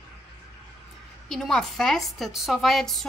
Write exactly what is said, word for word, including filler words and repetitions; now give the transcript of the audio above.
E numa festa, tu só vai adicionar